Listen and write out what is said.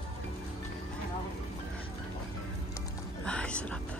Ay, sarap.